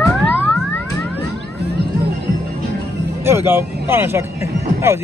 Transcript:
There we go. Hold on a second. That was